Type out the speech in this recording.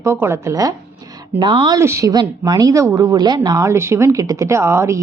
தெப்பக்குளத்தில் 4 சிவன், மனித உருவில் 4 சிவன், கிட்டத்தட்ட 6